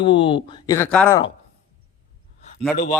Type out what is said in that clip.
ఇక కానరావు. నడువ.